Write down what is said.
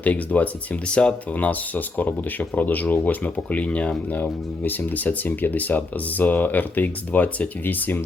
RTX 2070. В нас скоро буде ще в продажу восьме покоління 8750 з RTX 28.